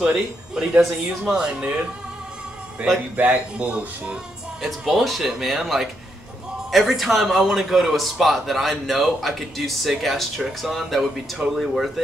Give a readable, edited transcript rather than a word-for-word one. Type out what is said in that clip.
Footy, but he doesn't use mine, dude. Baby back bullshit. It's bullshit, man. Like, every time I want to go to a spot that I know I could do sick ass tricks on that would be totally worth it.